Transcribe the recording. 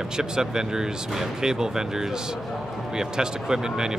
Chipset vendors, we have cable vendors, we have test equipment manufacturers.